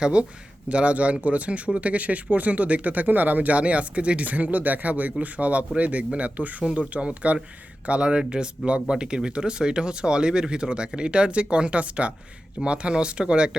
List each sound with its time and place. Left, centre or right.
0.0 s speech: right
3.6 s speech: right